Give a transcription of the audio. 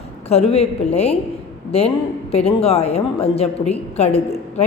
கருவேப்பிலை, தென் பெருங்காயம், மஞ்சப்பொடி, கடுகு.